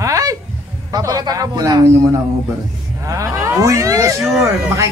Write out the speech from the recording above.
Ay! Babalatan ka muna. Kailangan niyo muna akong hubaran. Uy, hindi ka sure. Kumakain.